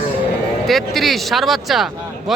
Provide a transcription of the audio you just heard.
33, ষাঁড় বাচ্চা।